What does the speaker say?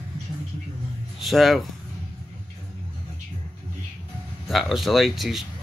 So, that was the latest.